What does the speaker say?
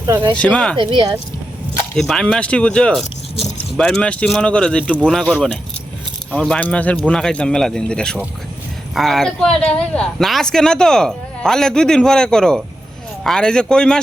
সীমা, এই বাইম মাছটি বুঝছো, বাইম মাছটি মনে করো যে একটু বোনা করবা না, আমার বাইম মাছের বোনা খাইতাম মেলা দিন ধরে শখ। আর না আজকে না তো, পারলে 2 দিন পরে করো। আর এই যে কই মাছ।